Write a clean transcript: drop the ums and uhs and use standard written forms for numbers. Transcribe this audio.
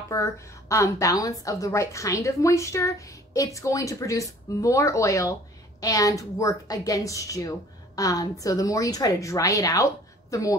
Balance of the right kind of moisture, it's going to produce more oil and work against you. So the more you try to dry it out, the